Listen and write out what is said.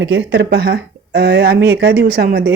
तर पहा, आम्ही एका दिवसामध्ये.